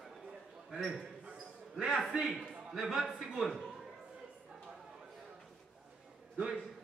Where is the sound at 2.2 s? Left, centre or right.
Centre.